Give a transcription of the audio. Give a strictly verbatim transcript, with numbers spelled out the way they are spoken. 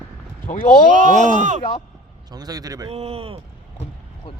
정이 오! 야. 정석이 드리블. 건, 건.